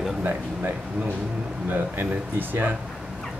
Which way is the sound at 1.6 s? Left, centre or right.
Right.